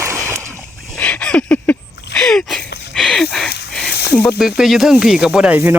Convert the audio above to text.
บ่ตึกแต่อยู่เทิงพี้ก็บ่ได้พี่น้อง